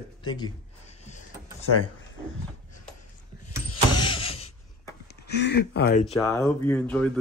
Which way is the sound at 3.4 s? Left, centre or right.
Left.